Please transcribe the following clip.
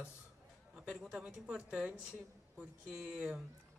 Uma pergunta muito importante, porque